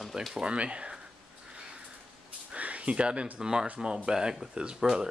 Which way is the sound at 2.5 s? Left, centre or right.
Right.